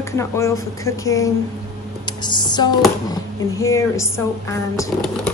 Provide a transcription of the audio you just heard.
Coconut oil for cooking, salt in here is salt and